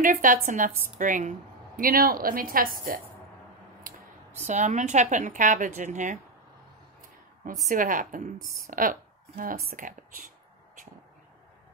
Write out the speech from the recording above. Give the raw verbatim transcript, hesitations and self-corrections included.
Wonder if that's enough spring. You know, let me test it. So I'm gonna try putting cabbage in here. Let's see what happens. Oh, that's the cabbage.